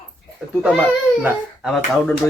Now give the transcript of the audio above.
તું તમાર ના આમાં કાળો દંડો.